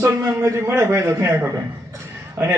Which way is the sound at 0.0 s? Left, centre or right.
Right.